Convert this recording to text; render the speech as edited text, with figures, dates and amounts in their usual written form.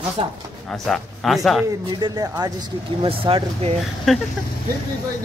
हाँ सा। नीडल है, आज इसकी कीमत 60 रुपये है। फिर भी कोई।